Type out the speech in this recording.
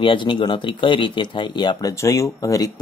વ્યાજની ગણતરી કઈ રીતે થાય એ આપણે જોયું. હવે રીત.